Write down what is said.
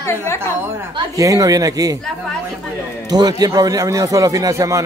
¿Quién no viene aquí? Todo el tiempo ha venido solo a fin de semana.